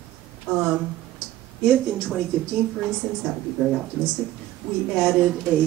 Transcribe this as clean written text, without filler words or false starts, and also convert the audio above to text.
If in 2015, for instance, that would be very optimistic, we added a